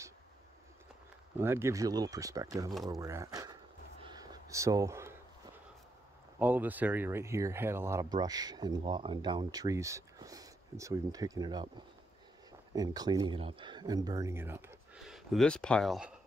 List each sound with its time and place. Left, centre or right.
1.4 s speech: centre
4.0 s a sound: centre
6.4 s speech: centre
12.7 s speech: centre